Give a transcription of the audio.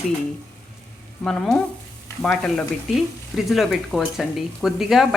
మనము బాటిల్లో పెట్టి ఫ్రిడ్జ్లో పెట్టుకోవచ్చండి. కొద్దిగా.